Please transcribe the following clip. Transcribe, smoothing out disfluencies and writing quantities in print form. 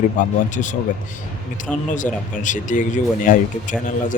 बांधवांचे स्वागत. मित्रांनो, जर आपण शेती एक जीवन या यूट्यूब चॅनलला जर